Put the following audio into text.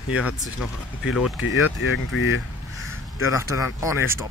Hier hat sich noch ein Pilot geirrt irgendwie. Der dachte dann, oh nee, stopp.